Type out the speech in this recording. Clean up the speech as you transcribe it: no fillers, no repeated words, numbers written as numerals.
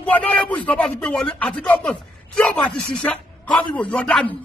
Gbogbo honourables tó bá ti gbé wọlé àti governors tí ó bá ti ṣiṣẹ́, kọ́ fi wò yọ dànù.